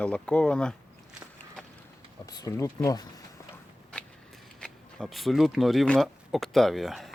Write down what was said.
Лакована. Абсолютно, абсолютно рівна Октавія.